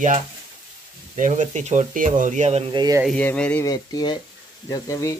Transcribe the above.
या देखो कितनी छोटी है, बहुरिया बन गई है। ये मेरी बेटी है जो कि अभी।